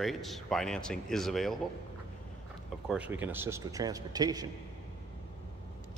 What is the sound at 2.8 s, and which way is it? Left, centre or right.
A man's voice, centre.